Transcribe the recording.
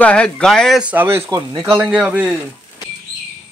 है गाइस, अभी इसको निकालेंगे अभी।